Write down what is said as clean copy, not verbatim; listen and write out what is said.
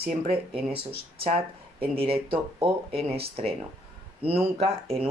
Siempre en esos chats en directo o en estreno, nunca en